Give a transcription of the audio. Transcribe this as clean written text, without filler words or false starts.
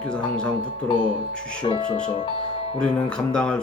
항상 붙들어 주시옵소서. 우리는 감당할